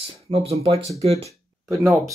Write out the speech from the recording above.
Knobs on bikes are good, but knobs.